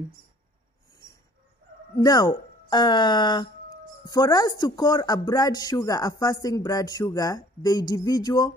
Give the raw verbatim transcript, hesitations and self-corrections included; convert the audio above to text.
Now, uh, for us to call a blood sugar a fasting blood sugar, the individual.